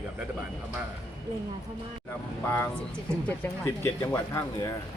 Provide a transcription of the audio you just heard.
กับรัฐบาลพม่า แรงงานพม่า ลำปาง 17 จังหวัด 17 จังหวัดภาคเหนือ